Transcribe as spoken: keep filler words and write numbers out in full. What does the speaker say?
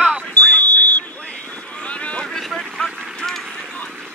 Don't be afraid to cut to the crease.